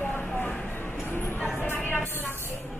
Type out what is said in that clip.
Mahirap na lang.